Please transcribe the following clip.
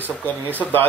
सब करेंगे, ये सब दाल।